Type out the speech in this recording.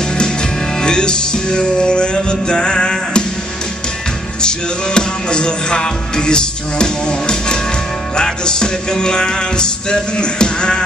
This city won't ever die, just as long as the heart be strong. Like a second line stepping high.